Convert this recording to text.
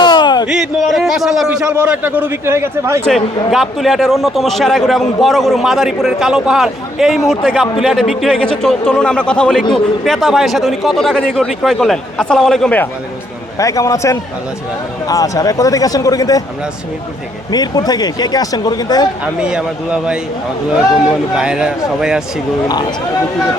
ঈদ মোবারক। মাশাআল্লাহ, বিশাল বড় একটা গরু বিক্রি হয়ে গেছে ভাই। গাবতলী হাটের অন্যতম সেরা গরু এবং বড় গরু মাদারীপুরের কালো পাহাড় এই মুহূর্তে গাবতলী হাটে বিক্রি হয়ে গেছে। চলুন আমরা কথা বলি একটু ক্রেতা ভাইয়ের সাথে, উনি কত টাকা দিয়ে গরু বিক্রয় করলেন। আসসালামু আলাইকুম ভাইয়া। ভাই কেমন আছেন? ভালো আছি। আচ্ছা ভাই, কোথা থেকে আসছেন গরু কিনতে? আমরা আসছি মিরপুর থেকে। মিরপুর থেকে। কে কে আসছেন গরু কিনতে? আমি, আমার দুলাভাই, আমার দুলাভাই বন্ধু বান্ধব, ভাইয়েরা সবাই আসছি গরু কিনতে।